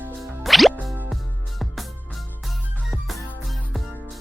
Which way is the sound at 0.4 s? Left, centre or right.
Centre.